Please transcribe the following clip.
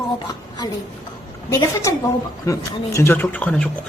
먹어봐. 안에 있는 거. 내가 살짝 먹어봤거든. 안에 있는 진짜 촉촉하네, 초코.